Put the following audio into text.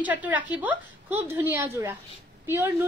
শ্বটটো ৰাখিব, খুব ধুনীয়া যোৰা, পিয়ৰ।